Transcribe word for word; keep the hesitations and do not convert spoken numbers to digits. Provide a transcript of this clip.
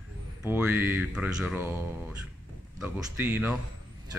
Poi presero D'Agostino.